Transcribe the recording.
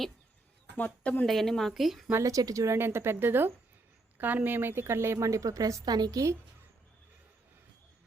మొత్తం ఉండయని మాకు. మల్లె చెట్టు చూడండి ఎంత పెద్దదో. కానీ మేమైతే ఇక్కడ లేమండి ఇప్పుడు ప్రస్తుతానికి.